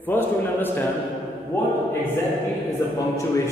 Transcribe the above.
First, we will understand what exactly is a punctuation.